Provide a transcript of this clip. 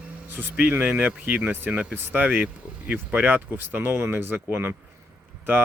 Суспільної необхідності на підставі і в порядку, встановлених законом, та.